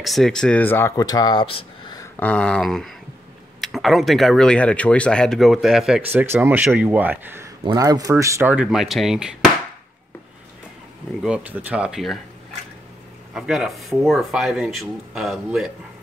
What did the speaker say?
Sixes, Aquatops. I don't think I really had a choice. I had to go with the FX6, and I'm gonna show you why. When I first started my tank, I'm gonna go up to the top here. I've got a 4 or 5 inch lip.